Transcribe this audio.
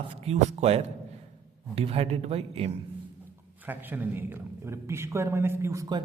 Q square divided by m ফ্র্যাকশনে নিয়ে গেলাম। এবারে P square minus Q square.